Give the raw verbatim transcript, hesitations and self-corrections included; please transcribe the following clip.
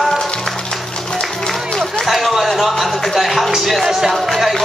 最後までの温かい拍手、そして温かい。